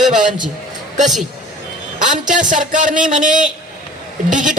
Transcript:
भावांची कशी? आमच्या सरकारने म्हणे डिजिटल.